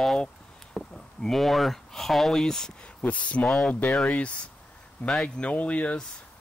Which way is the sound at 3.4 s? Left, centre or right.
Centre.